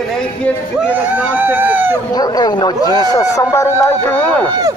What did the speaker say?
An atheist, you could be an agnostic, you're still You ain't no Jesus. Somebody lied to you.